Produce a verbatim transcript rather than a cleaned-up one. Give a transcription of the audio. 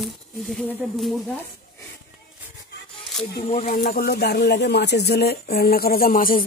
এই দেখুন একটা ডুমুর গাছ, এই ডুমুর রান্না করলেও দারুণ লাগে, মাছের ঝোলে রান্না করা যায়, মাছের।